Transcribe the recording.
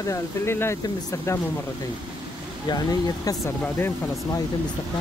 هذا الفلين لا يتم استخدامه مرتين، يعني يتكسر بعدين خلاص ما يتم استخدامه.